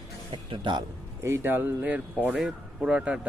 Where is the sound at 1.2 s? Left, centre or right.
Right.